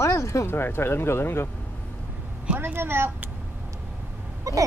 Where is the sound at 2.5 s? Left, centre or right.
Right.